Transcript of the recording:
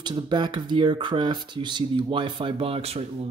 To the back of the aircraft, you see the Wi-Fi box, right? Well,